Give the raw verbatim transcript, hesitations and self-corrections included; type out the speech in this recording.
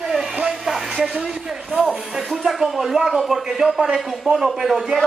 Te des cuenta que tú dices no, escucha cómo lo hago porque yo parezco un mono, pero quiero.